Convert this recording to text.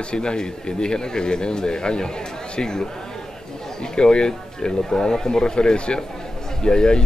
Campesinas y indígenas que vienen de años, siglos, y que hoy lo tomamos como referencia, y ahí hay.